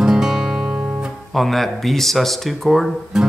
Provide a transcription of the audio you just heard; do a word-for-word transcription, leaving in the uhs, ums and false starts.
On that B sus two chord.